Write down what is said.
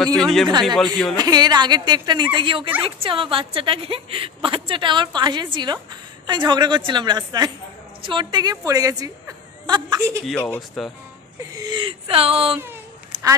তুই নিজের মুখেই বল কি হলো। এর আগের টেকটা নিতে গিয়ে ওকে দেখছি, আমার বাচ্চাটাকে, বাচ্চাটা আমার পাশে ছিল, আমি ঝগড়া করছিলাম রাস্তায়, ছড়তে গিয়ে পড়ে গেছি। কি অবস্থা। সো।